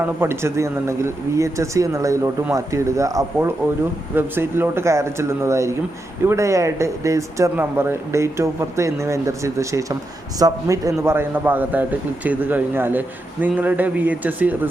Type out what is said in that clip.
പഠിച്ചത് എന്നുണ്ടെങ്കിൽ VHSC എന്നുള്ളതിലോട്ട് മാറ്റിയിടുക. അപ്പോൾ ഒരു വെബ്സൈറ്റിലോട്ട് കയറി ചെല്ലുന്നതായിരിക്കും. ഇവിടെയായിട്ട് register number, date of birth എന്നിവ എന്റർ ചെയ്ത ശേഷം സബ്മിറ്റ് എന്ന് പറയുന്ന ഭാഗത്തായിട്ട് ക്ലിക്ക് ചെയ്ത് കഴിഞ്ഞാൽ നിങ്ങളുടെ VHSC.